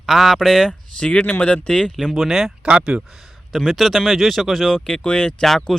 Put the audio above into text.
આ આપણે સિગરેટની મદદથી લીંબુને કાપ્યું. તો મિત્રો, તમે જોઈ શકો છો કે કોઈ ચાકુ.